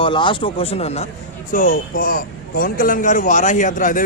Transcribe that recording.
Last ఒక question అన్న. So Pawan Kalyan గారు వారాహి యాత్ర అదే.